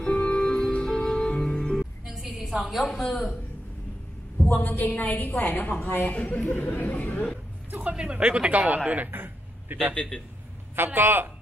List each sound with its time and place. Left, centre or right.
0.0 s music: centre
2.0 s music: centre
2.3 s a sound: centre
2.7 s a woman's voice: centre
4.5 s a woman's voice: left
6.0 s speech: left
7.9 s speech: centre
8.2 s speech: right
9.1 s a sound: right
11.0 s a man's voice: right